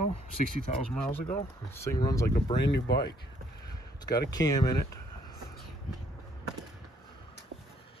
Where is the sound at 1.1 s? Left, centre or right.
Centre.